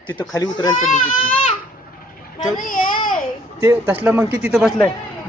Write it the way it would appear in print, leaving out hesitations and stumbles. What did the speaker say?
तिथं खाली उतरायला चालली तिथे. ते तसला मंकी तिथं बसलाय.